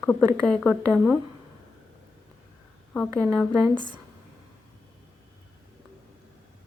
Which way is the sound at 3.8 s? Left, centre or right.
Centre.